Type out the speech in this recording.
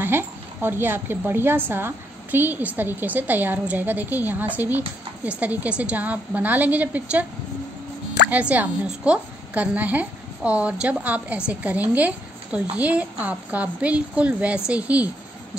है और ये आपके बढ़िया सा ट्री इस तरीके से तैयार हो जाएगा। देखिए यहाँ से भी इस तरीके से जहाँ आप बना लेंगे जब पिक्चर, ऐसे आपने उसको करना है और जब आप ऐसे करेंगे तो ये आपका बिल्कुल वैसे ही।